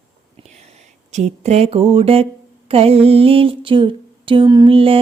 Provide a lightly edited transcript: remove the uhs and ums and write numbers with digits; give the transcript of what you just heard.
ചിത്രകൂടക്കല്ലിൽ ചുറ്റും.